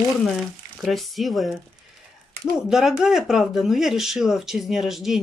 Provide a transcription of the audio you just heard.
Черная, красивая. Ну, дорогая, правда, но я решила в честь дня рождения.